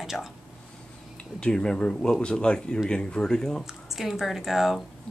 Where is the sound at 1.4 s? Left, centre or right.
Centre.